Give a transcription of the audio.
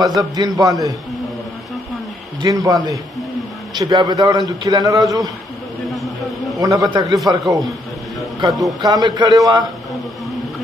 مذهب دین باندې چې بیا به دا وړاندې کله نه راځو او نه به تکلیف ورکوو. که دوکه مې کړې وه.